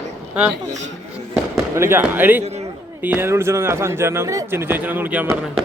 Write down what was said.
ആ വിളിക്കാം. എടി ടീനെ വിളിച്ചോ, ആ സഞ്ചാരണം ചിന്നു ചേച്ചിനെ വിളിക്കാൻ പറഞ്ഞു.